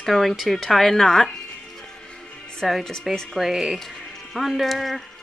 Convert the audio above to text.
Going to tie a knot. So just basically under.